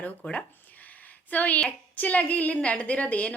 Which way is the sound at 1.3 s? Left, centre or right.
Left.